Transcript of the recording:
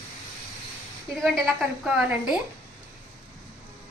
ఇదిగోండి ఇలా కలుపుకోవాలండి.